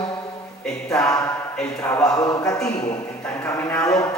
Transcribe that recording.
Está el trabajo educativo, que está encaminado